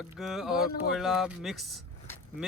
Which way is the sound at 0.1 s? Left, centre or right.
Centre.